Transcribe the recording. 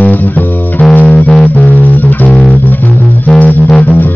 (no speech)